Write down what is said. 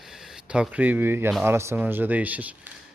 Takribi yani araçtan araca değişir.